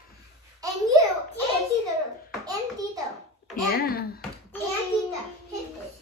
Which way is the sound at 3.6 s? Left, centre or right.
Left.